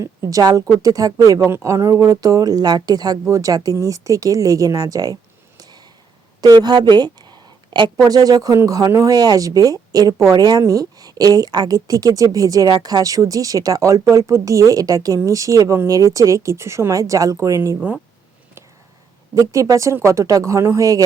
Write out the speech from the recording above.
জাল করতে থাকবো এবং অনবরত লাড়তে থাকবো যাতে নিচ থেকে লেগে না যায়। তো এভাবে এক পর্যায়ে যখন ঘন হয়ে আসবে, এরপরে আমি এই আগের থেকে যে ভেজে রাখা সুজি সেটা অল্প অল্প দিয়ে এটাকে মিশিয়ে এবং নেড়েচেড়ে কিছু সময় জাল করে নিব। দেখতেই পাচ্ছেন কতটা ঘন হয়ে গেছে।